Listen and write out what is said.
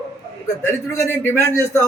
ఒక దళితుడిగా నేను డిమాండ్ చేస్తా.